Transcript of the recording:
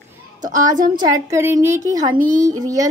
तो आज हम चेक करेंगे कि हनी रियल।